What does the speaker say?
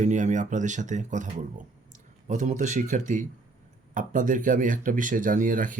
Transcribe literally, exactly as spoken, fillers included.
নিয়ে আমি আপনাদের সাথে কথা বলবো। প্রথমত শিক্ষার্থী, আপনাদেরকে আমি একটা বিষয় জানিয়ে রাখি।